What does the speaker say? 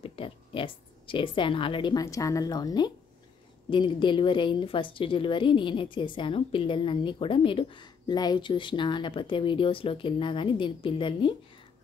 పెట్టారు. ఎస్, చేశాను ఆల్రెడీ, మన ఛానల్లో ఉన్నాయి. దీనికి డెలివరీ అయింది, ఫస్ట్ డెలివరీ నేనే చేశాను. పిల్లల్ని అన్నీ కూడా మీరు లైవ్ చూసినా లేకపోతే వీడియోస్లోకి వెళ్ళినా కానీ దీని పిల్లల్ని.